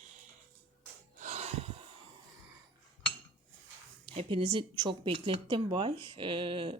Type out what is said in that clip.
Hepinizi çok beklettim bu ay.